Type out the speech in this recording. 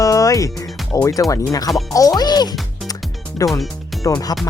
ย โอ้ยจังหวะนี้นะครับโอ้ย โดนพับ